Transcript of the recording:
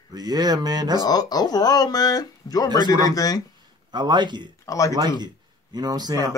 But yeah, man, that's overall, man. Jordan Brand did their thing. I like it. I like it too. You know what I'm saying?